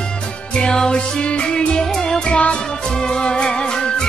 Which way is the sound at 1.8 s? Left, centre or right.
Centre.